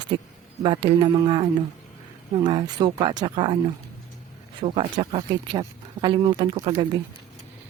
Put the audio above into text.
Plastic bottle na mga ano, mga suka at saka ano, suka at saka ketchup. Nakalimutan ko kagabi.